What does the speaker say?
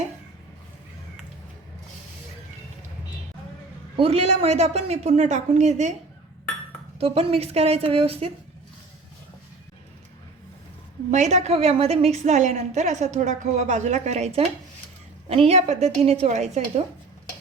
उरलेला मैदा पण मी पूर्ण टाकून घेते, तो पण मिक्स करायचा व्यवस्थित. मैदा खव्यामध्ये मिक्स झाल्यानंतर असा थोडा खवा बाजूला करायचा आणि या पद्धतीने चोळायचा आहे तो.